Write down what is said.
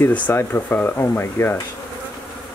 See the side profile, oh my gosh.